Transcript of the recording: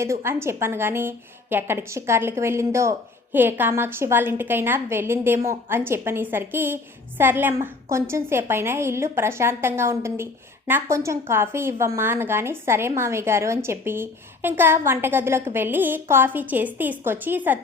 అని చెప్పాను. కానీ ఎక్కడికి షికార్లకి వెళ్ళిందో, ఏ కామాక్షి వాళ్ళ ఇంటికైనా వెళ్ళిందేమో అని చెప్పనేసరికి, సర్లేమ్మా కొంచెం సేపు అయినా ఇల్లు ప్రశాంతంగా ఉంటుంది, నాకు కొంచెం కాఫీ ఇవ్వమ్మా అనగానే సరే మామయ్య గారు అని చెప్పి ఇంకా వంటగదిలోకి వెళ్ళి కాఫీ చేసి తీసుకొచ్చి.